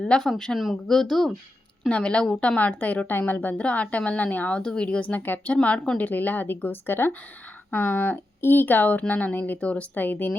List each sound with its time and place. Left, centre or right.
0.0 s a woman's voice: centre; by 10.3 s left